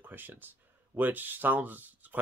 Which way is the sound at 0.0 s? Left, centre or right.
Right.